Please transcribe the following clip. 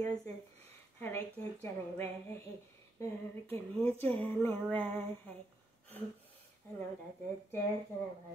I know that the dance.